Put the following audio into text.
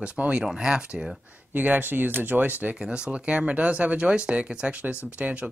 Well, you don't have to. You can actually use the joystick, and this little camera does have a joystick. It's actually a substantial